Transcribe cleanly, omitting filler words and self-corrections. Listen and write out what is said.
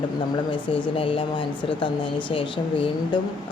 നമ്മൾ മെസ്സേജിനെല്ലാം ആൻസർ തന്നതിന് ശേഷം വീണ്ടും.